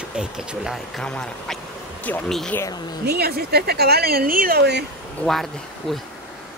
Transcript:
Ey, qué chula de cámara. Ay, qué hormiguero, man. Niño, si está este cabal en el nido, ve. Guarde, uy.